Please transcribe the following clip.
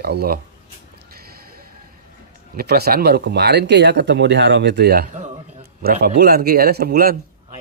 Allah. Ini perasaan baru kemarin Ki ya ketemu di Haram itu ya. Berapa bulan Ki? Ada sebulan?